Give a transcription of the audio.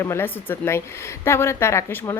मला सुचत नाही. त्यावर आता राकेश म्हणत.